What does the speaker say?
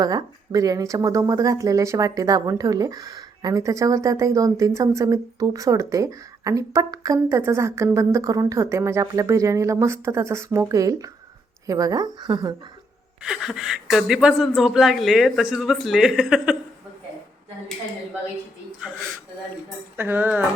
बघा, बिर्याणीच्या मधोमध घातलेले अशी वाटी दाबून ठेवले आणि त्याच्यावरती आता एक 2-3 चमचे मी तूप सोडते आणि पटकन त्याचं झाकण बंद करून ठेवते, म्हणजे आपल्या बिर्याणीला मस्त त्याचा स्मोक येईल. हे बघा. कधीपासून झोप लागले तशीच बसले. झाली फायनल, बघायची ती इच्छा पूर्ण झाली ना. हा.